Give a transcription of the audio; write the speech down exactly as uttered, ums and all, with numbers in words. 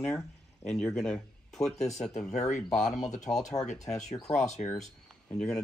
There, and you're gonna put this at the very bottom of the tall target test, your crosshairs, and you're gonna